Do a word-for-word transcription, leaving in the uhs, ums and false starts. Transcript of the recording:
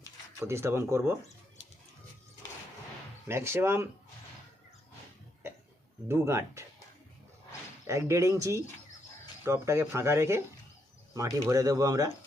প্রতিস্থাপন করব। ম্যাক্সিমাম দু গাঁট, এক দেড় ইঞ্চি টবটাকে ফাঁকা রেখে মাটি ভরে দেবো আমরা।